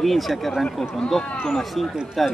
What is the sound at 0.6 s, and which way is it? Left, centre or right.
A man's voice, centre.